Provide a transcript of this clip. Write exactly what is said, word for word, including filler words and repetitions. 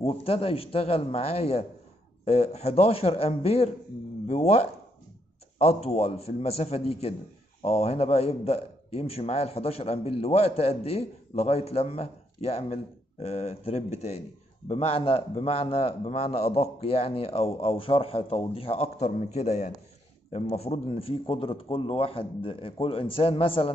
وابتدى يشتغل معايا آه، حداشر امبير بوقت أطول في المسافة دي كده. آه هنا بقى يبدأ يمشي معايا ال حداشر امبير لوقت قد إيه؟ لغاية لما يعمل آه، trip تاني. بمعنى بمعنى بمعنى ادق يعني، أو أو شرح توضيح أكتر من كده يعني، المفروض ان في قدرة كل واحد، كل إنسان مثلا.